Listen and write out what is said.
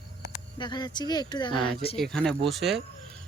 দেখা যাচ্ছে কি একটু দেখা হ্যাঁ, যে যাচ্ছে। এখানে বসে।